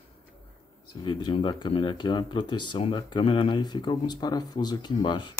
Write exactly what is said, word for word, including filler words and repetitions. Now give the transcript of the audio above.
Esse vidrinho da câmera aqui é uma proteção da câmera, né? E fica alguns parafusos aqui embaixo.